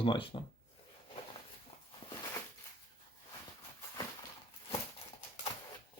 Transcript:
Однозначно.